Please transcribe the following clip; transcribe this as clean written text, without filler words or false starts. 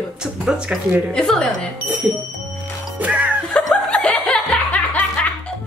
ちょっとどっちか決める。え、そうだよね。